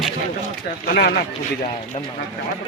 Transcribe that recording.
అన్న అన్న కొద్దిగా.